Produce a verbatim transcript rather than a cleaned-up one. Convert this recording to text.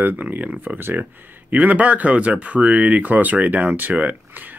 Let me get in focus here. Even the barcodes are pretty close right down to it.